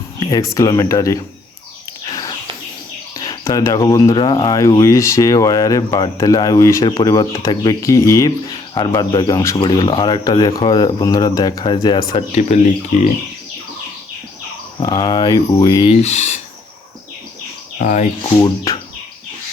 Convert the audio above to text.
Exclamatory. তাহলে দেখো বন্ধুরা, "I wish I were a bird." তাহলে আই উইশের পরিবর্তে থাকবে কি? ইফ, আর বাদ বাকি অংশ পড়ে গেল। আর একটা দেখো বন্ধুরা, দেখায় যে অ্যাসার্টিভে লিখি, I wish I could.